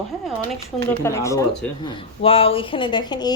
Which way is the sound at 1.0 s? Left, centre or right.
Centre.